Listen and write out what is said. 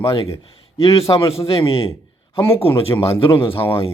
만약에 1, 3을 선생님이 한 묶음으로 지금 만들어 놓은 상황이.